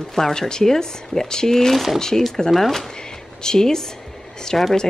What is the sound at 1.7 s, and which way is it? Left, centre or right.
Speech, centre.